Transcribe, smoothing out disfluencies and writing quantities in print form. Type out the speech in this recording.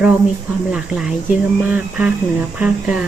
เรามีความหลากหลายเยอะมากภาคเหนือภาคกลาง